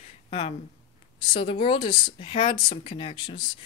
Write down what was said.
So the world has had some connections.